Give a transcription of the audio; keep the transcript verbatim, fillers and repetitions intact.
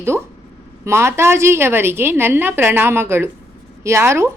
ಮಾತಾಜಿಯವರಿಗೆ ನನ್ನ ಪ್ರಣಾಮಗಳು. ಯಾರು?